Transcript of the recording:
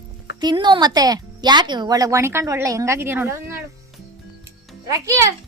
ತಿನ್ನು ಮತ್ತೆ, ಯಾಕೆ ಒಳ್ಳೆ ಒಣಕೊಂಡು ಒಳ್ಳೆ ಹೆಂಗಾಗಿದೆಯಾ ನೋಡು. ರಾಕಿ.